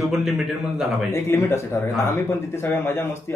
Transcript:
पण लिमिटेड मध्ये झाला पाहिजे. एक लिमिट असे ठरवायचं. आम्ही पण तिथे सगळ्या मजा मस्ती.